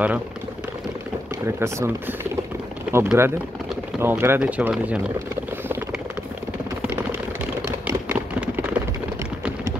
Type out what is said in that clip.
Cred că sunt 8 grade, 9 grade, ceva de genul.